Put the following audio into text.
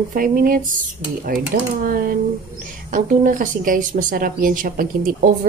5 minutes, we are done. Ang tuna kasi guys, masarap yan siya pag hindi over.